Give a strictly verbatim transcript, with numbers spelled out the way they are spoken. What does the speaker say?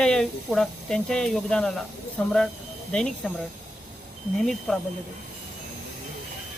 या पुढा त्यांच्या या योगदानाला सम्राट, दैनिक सम्राट नेहमीच प्राबल्य देईल.